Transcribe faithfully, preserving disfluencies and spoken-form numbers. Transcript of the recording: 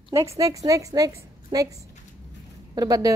Next, next, next, next, next. What about the